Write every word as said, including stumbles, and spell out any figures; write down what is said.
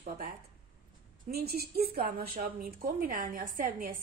Babát. Nincs is izgalmasabb, mint kombinálni a szebbnél.